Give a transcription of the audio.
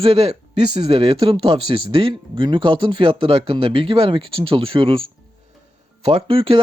Üzere biz sizlere yatırım tavsiyesi değil, günlük altın fiyatları hakkında bilgi vermek için çalışıyoruz. Farklı ülkeler.